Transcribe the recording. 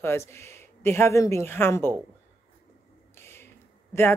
Because they haven't been humble. There are